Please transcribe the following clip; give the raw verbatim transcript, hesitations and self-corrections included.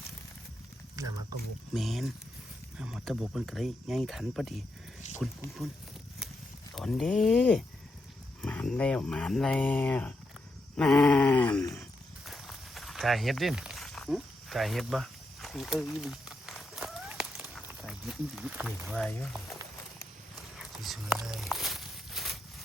น้ำมันก็บก แมนน้ำหมดตะบกมันก็เลยไงทันพอดีพุ่นพุ่นพุ่นสอนเด้หมานแล้วหมานแล้วนั่น กายเฮ็ดดินกายเฮ็ดบ่ เอออีหลีไก่เฮ็ดอีหลี นี่ว่าอยู่สวยๆเลย